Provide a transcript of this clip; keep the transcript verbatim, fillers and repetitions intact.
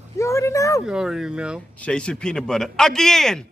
You already know. You already know. Chasing peanut butter again.